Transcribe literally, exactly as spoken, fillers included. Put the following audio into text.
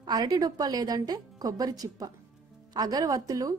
అరటి డొప్ప లేదంటే కొబ్బరి చిప్ప, అగరవత్తులు.